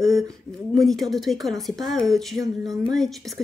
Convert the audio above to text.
Moniteur d'auto-école, hein, c'est pas tu viens le lendemain et parce que.